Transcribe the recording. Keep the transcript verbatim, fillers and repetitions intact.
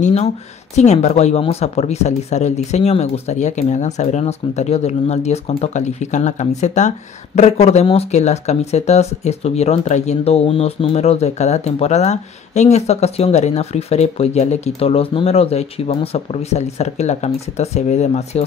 Sin embargo, ahí vamos a por visualizar el diseño. Me gustaría que me hagan saber en los comentarios del uno al diez cuánto califican la camiseta. Recordemos que las camisetas estuvieron trayendo unos números de cada temporada. En esta ocasión Garena Free Fire pues ya le quitó los números. De hecho, y vamos a por visualizar que la camiseta se ve demasiado